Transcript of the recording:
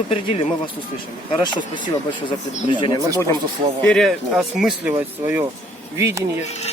Предупредили, мы вас услышали. Хорошо, спасибо большое за предупреждение. Мы Не, ну це ж будем просто слова. Переосмысливать свое видение.